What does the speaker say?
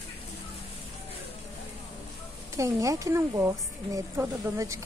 Quem é que não gosta, né? Toda dona de